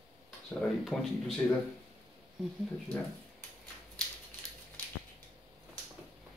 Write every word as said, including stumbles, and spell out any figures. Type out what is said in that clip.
So you point it, you can see the Mm-hmm. picture, yeah.